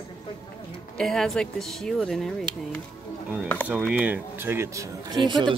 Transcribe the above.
It has like the shield and everything. Okay, so yeah, take it. Can you put the